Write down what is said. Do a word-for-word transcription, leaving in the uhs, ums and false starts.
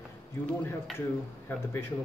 You don't have to have the patient.